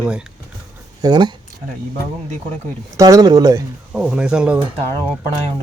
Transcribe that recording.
എങ്ങനെ? അല്ല, ഈ ഭാഗം ഇതിൽ കൂടെ ഒക്കെ വരും. താഴെ നിന്ന് വരുമല്ലേ? ഓ, നൈസാണല്ലോ അത്. താഴെ ഓപ്പൺ ആയതുകൊണ്ട്.